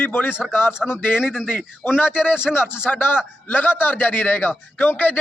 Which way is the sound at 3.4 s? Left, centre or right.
Left.